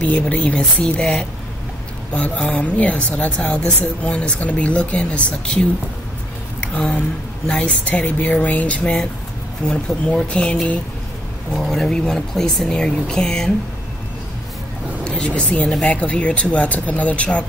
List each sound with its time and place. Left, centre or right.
0.0 s speech: left
2.1 s speech: left
6.6 s speech: centre
15.0 s a woman's voice: centre